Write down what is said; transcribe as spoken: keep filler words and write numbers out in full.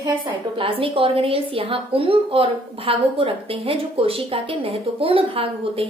है cytoplasmic organelles. यहाँ उन और भागों को रखते हैं जो कोशिका के महत्वपूर्ण भाग होते।